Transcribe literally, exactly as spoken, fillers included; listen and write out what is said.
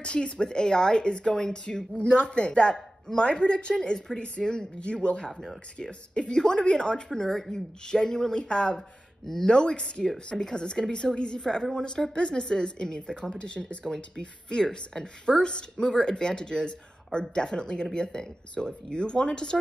With A I is going to nothing. That my prediction is pretty soon you will have no excuse. If you want to be an entrepreneur, you genuinely have no excuse. And because it's gonna be so easy for everyone to start businesses, it means the competition is going to be fierce and first mover advantages are definitely gonna be a thing. So if you've wanted to start